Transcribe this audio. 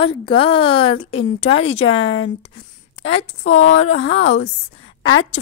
girl, intelligent. H for house. H.